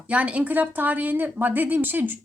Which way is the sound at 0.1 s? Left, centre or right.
Right.